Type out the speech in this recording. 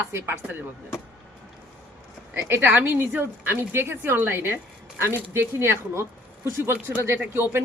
আছে পার্সেলের মধ্যে। এটা আমি নিজেও আমি দেখেছি অনলাইনে, আমি দেখিনি এখনো। খুশি বলছিল যে এটা কি ওপেন।